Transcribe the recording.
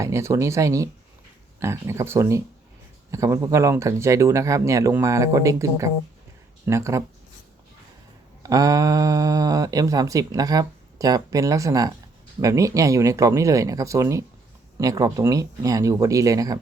เนี่ยโซนนี้ไส้นี้ นะครับโซนนี้ นะครับเพื่อนๆก็ลองตัดสินใจดูนะครับเนี่ยลงมาแล้วก็เด้งขึ้นกลับ นะครับM30 นะครับจะเป็นลักษณะแบบนี้เนี่ยอยู่ในกรอบนี้เลยนะครับโซนนี้ เนี่ยกรอบตรงนี้เนี่ยอยู่พอดีเลยนะครับ